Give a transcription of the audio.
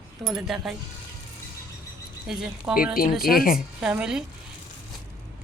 তোমাদের দেখাই। এই যে কংগ্রাচুলেশন ফ্যামিলি।